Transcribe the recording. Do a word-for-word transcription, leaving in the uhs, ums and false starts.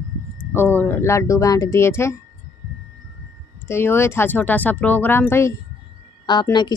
और लड्डू बांट दिए थे। तो यो था छोटा सा प्रोग्राम भाई। आपने।